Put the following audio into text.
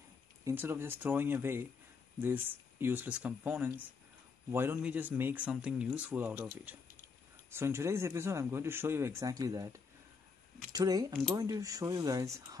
Instead of just throwing away these useless components, why don't we just make something useful out of it? So in today's episode, I'm going to show you exactly that. Today, I'm going to show you guys